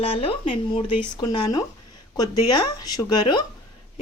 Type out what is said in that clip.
నేను 3 తీసుకున్నాను. కొద్దిగా షుగరు.